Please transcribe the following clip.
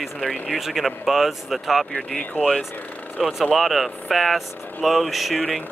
They're usually going to buzz the top of your decoys. So it's a lot of fast, low shooting.